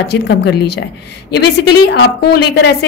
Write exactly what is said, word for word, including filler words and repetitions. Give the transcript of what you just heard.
बातचीत कम कर ली जाए। ये बेसिकली आपको लेकर ऐसे।